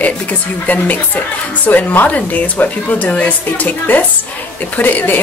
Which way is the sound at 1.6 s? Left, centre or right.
Left.